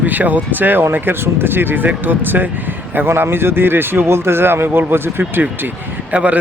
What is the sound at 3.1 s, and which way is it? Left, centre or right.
Speech, right.